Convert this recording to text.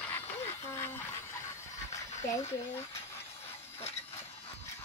Thank you.